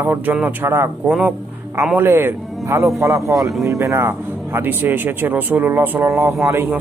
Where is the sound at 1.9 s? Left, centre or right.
Right.